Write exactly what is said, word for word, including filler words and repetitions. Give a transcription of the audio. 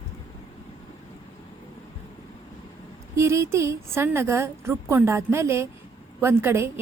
ಈ ರೀತಿ ಸಣ್ಣಗ ರುಬ್ಕೊಂಡಾದ್ಮೇಲೆ ಒಂದು ಕಡೆ.